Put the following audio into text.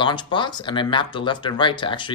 Launchbox, and I mapped the left and right to actually